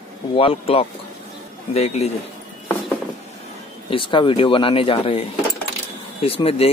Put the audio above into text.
Wall clock देख लीजिए, इसका वीडियो बनाने जा रहे हैं। इसमें देख।